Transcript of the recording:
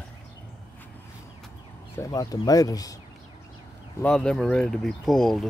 See my tomatoes, a lot of them are ready to be pulled.